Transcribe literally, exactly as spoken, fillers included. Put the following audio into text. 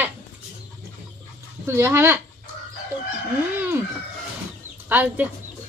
Tôi hai mẹ. Ừ. Ăn đi.